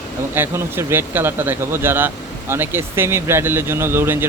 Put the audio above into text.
এবং এখন হচ্ছে রেড কালারটা দেখাবো। যারা অনেকে সেমি ব্রাইডালের জন্য লো রেঞ্জের।